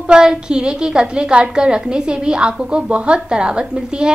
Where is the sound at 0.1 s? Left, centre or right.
Centre.